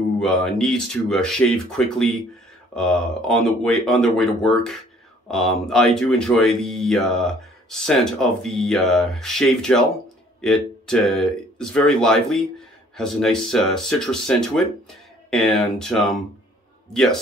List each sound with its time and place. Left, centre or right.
0.2 s speech: centre